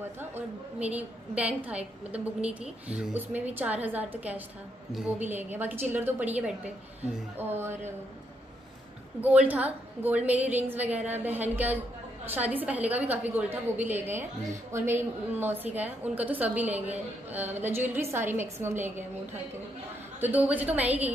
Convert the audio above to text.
था और मेरी बैंक था एक, मतलब बुगनी थी, उसमें भी 4000 तो कैश था, वो भी ले गया। बाकी चिल्लर तो पड़ी है बेड पे। और गोल्ड था, गोल्ड मेरी रिंग्स वगैरह, बहन का शादी से पहले का भी काफ़ी गोल्ड था, वो भी ले गए हैं। और मेरी मौसी का है, उनका तो सभी ले गए हैं, मतलब ज्वेलरी सारी मैक्सिमम ले गए हैं वो उठा के। तो 2 बजे तो मैं ही गई।